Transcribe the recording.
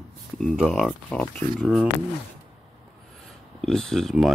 Dark Artidrone. This is my